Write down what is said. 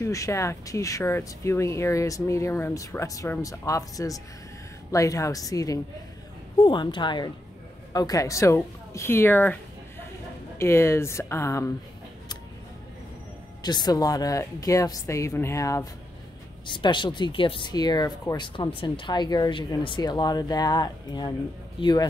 Shoe Shack, t-shirts, viewing areas, meeting rooms, restrooms, offices, lighthouse seating. Ooh, I'm tired. Okay, so here is just a lot of gifts. They even have specialty gifts here. Of course, Clemson Tigers, you're going to see a lot of that, and U.S.